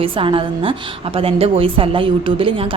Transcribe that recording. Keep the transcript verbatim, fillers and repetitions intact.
Voice ആണതെന്ന്. അപ്പോൾ അതെന്റെ voice അല്ല, യൂട്യൂബിൽ ഞാൻ.